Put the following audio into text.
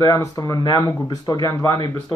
Da jednostavno ne mogu bez tog And One i bez tog.